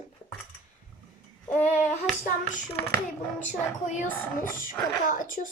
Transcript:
Haşlanmış yumurtayı bunun içine koyuyorsunuz. Şu kapağı açıyorsunuz.